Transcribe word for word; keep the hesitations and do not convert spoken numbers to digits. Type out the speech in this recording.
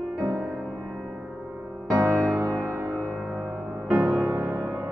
(no speech)